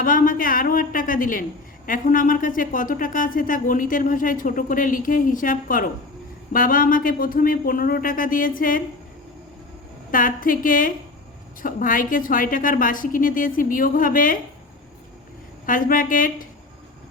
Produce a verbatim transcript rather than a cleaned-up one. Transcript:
বাবা আমাকে আরও আট টাকা দিলেন। এখন আমার কাছে কত টাকা আছে তা গণিতের ভাষায় ছোট করে লিখে হিসাব করো। বাবা আমাকে প্রথমে পনেরো টাকা দিয়েছেন, তার থেকে ভাইকে ছয় টাকার বাসি কিনে দিয়েছি, বিয়োগ হবে, ফার্স্ট ব্র্যাকেট।